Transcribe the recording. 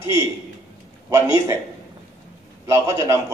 ที่ วันนี้เสร็จ เราก็จะนำผ